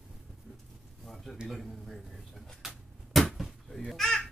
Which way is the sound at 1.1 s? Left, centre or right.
Centre.